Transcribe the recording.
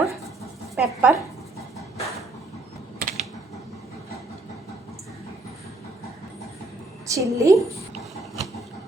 Pepper, chilli.